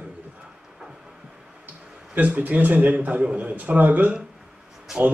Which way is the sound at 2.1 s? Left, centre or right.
Right.